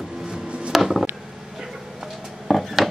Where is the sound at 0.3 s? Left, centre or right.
Right.